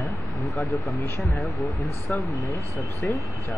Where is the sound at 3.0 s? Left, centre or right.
Left.